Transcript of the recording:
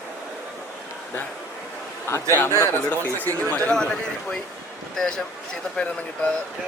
ആ ക്യാമറ പുള്ളിയുടെ ഫേസിൽ നിന്ന് ഉജ്ജ്വല നല്ല രീതിയിൽ പോയി. അത്യാവശ്യം ചീത്തപ്പേരൊന്നും കിട്ടാതെ.